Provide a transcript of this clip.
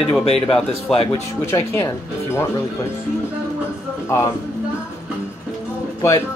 To debate about this flag, which I can if you want really quick. But